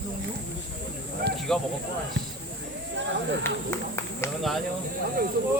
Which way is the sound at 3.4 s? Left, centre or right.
Centre.